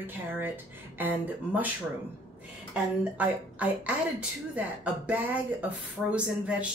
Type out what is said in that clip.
Carrot, and mushroom. And I added to that a bag of frozen vegetables.